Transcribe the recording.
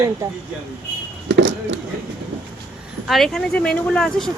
আর এখানে যে মেনুগুলো আছে সব।